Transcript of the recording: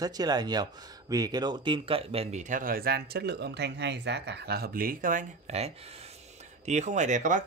Rất chi là nhiều vì cái độ tin cậy bền bỉ theo thời gian, chất lượng âm thanh hay, giá cả là hợp lý các bác nhé. Đấy. Thì không phải để các bác.